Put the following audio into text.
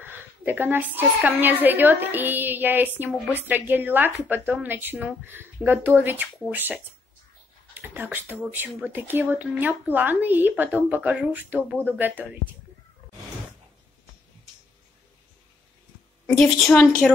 Так она сейчас ко мне зайдет, и я ей сниму быстро гель-лак, и потом начну готовить, кушать. Так что, в общем, вот такие вот у меня планы, и потом покажу, что буду готовить. Девчонки,